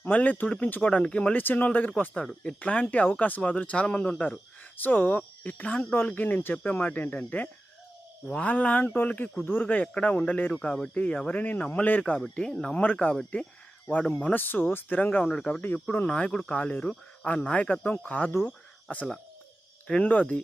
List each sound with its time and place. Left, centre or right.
0.0 s speech: left
15.6 s speech: left
16.0 s speech: centre
18.4 s cricket: centre
19.9 s speech: centre